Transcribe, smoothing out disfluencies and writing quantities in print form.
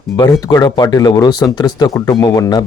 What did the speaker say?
ಭರತ್ಗೌಡ ಪಾಟೀಲ್ ಅವರು ಸಂತ್ರಸ್ತ ಕುಟುಂಬವನ್ನ.